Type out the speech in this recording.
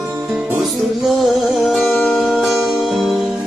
Uzturlar.